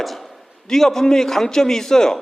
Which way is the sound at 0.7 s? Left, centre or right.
Centre.